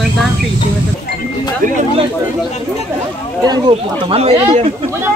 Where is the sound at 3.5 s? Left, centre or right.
Centre.